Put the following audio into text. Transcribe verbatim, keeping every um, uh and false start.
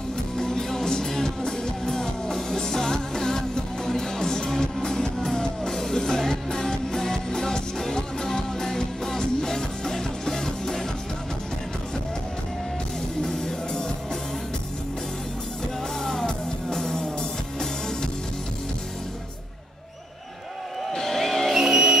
Llenos, llenos, sanatorios, cementerios, cotolencos, llenos, llenos, llenos, llenos, todos llenos.